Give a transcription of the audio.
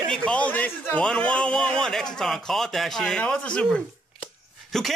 He called it 1 1 1 1. Exciton called that shit. All right, now what's a super? Who cares?